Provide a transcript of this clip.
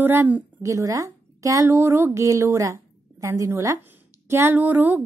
क्यालोरोगेलोरा, ध्यान दिनु होला, क्यालोरो।